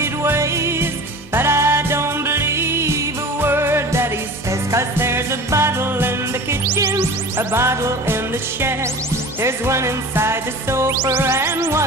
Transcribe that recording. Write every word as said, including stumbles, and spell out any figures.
Ways, but I don't believe a word that he says, 'cause there's a bottle in the kitchen, a bottle in the shed. There's one inside the sofa and one.